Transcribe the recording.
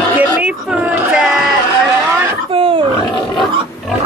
Give me food, Dad. I want food.